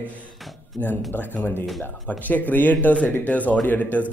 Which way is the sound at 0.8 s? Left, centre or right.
Left.